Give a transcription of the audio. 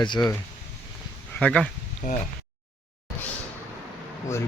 हा का? वर.